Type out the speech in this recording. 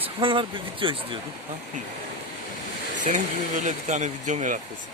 Zamanlar bir video izliyordum. Tamam mı? Senin gibi böyle bir tane video meraklısı.